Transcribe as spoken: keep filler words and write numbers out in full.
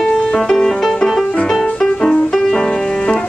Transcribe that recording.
(no speech)